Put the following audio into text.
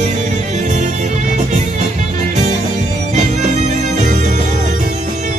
(no speech)